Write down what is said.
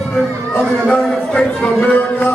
Of the United States of America.